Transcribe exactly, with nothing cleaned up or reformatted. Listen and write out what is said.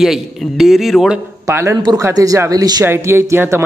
Dairy road, Palanpur ખાતે જે આવેલી છે આઈટીઆઈ, ત્યાં તમારે.